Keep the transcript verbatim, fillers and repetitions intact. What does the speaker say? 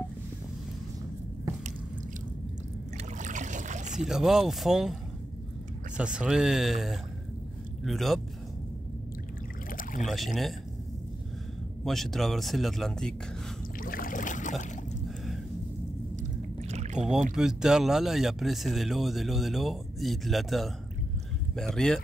Si là-bas au fond, ça serait l'Europe, imaginez. Moi j'ai traversé l'Atlantique. On voit un peu de terre là, là, et après c'est de l'eau, de l'eau, de l'eau et de la terre. Mais rien.